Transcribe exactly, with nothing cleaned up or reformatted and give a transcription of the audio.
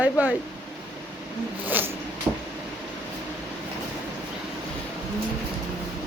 Bay bay.